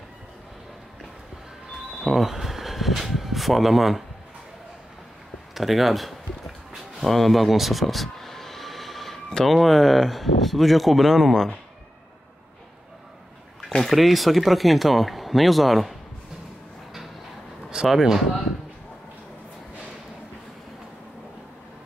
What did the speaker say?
Ó. Foda, mano. Tá ligado? Olha a bagunça, Felsa. Então é. Todo dia cobrando, mano. Comprei isso aqui pra quê então? Nem usaram. Sabe, mano?